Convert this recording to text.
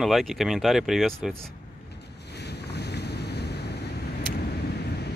Лайки, комментарии приветствуются.